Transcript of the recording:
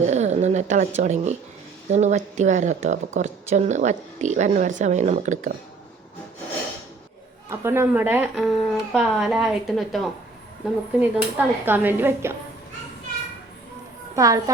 നന്നായി തിളച്ച് തുടങ്ങി. ഇതൊന്ന് വറ്റി വരട്ടോ. അപ്പോൾ കുറച്ചൊന്ന് വറ്റി വരണ വരെ സമയം നമുക്ക് എടുക്കാം. അപ്പോൾ നമ്മുടെ പാലായിട്ടുണ്ട് കേട്ടോ. നമുക്കിനി ഇതൊന്ന് തണുക്കാൻ വേണ്ടി വെക്കാം. പാൽ.